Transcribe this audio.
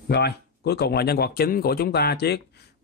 Rồi, cuối cùng là nhân vật chính của chúng ta, chiếc.